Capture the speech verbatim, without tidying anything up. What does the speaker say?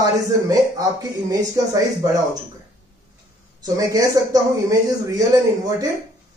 Comparison में आपकी image का साइज बड़ा हो चुका है। सो, मैं कह सकता हूं image is real and inverted.